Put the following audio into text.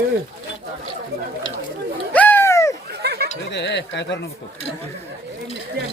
काय करू नको.